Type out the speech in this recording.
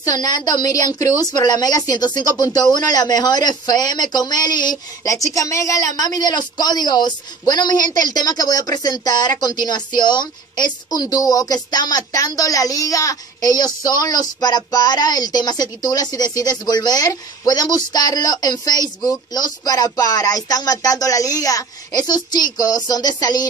Sonando Miriam Cruz por la Mega 105.1, la mejor FM con Meli, la chica Mega, la mami de los códigos. Bueno, mi gente, el tema que voy a presentar a continuación es un dúo que está matando la liga. Ellos son los Para Para. El tema se titula Si decides volver. Pueden buscarlo en Facebook, los Para Para. Están matando la liga. Esos chicos son de Salinas.